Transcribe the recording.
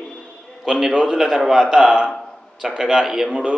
కొన్ని రోజుల తర్వాత చక్కగా యముడు.